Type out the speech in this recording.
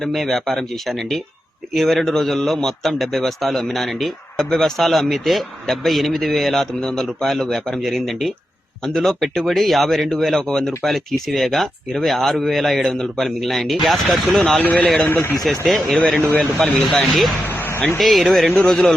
వ్యాపారం చేశానండి. 22 రోజుల్లో మొత్తం 70 బస్తాలు అమ్మినానండి. 70 బస్తాలు అమ్మితే 78,900 రూపాయలు వ్యాపారం జరిగిందండి. అందులో పెట్టుబడి 52,100 రూపాయలు తీసివేయగా 26,700 రూపాయలు మిగిలినాయండి. గ్యాస్ ఖర్చులు 4,700 తీసేస్తే 22,000 రూపాయలు మిగులుతాయండి. అంటే 22 రోజులలో.